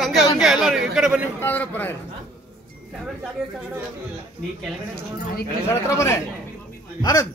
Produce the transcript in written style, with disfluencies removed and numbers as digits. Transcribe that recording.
ಹಂಗೆ ಹಂಗೆ ಎಲ್ಲರೂ ಈ ಕಡೆ ಬನ್ನಿ. ಆನಂದ್.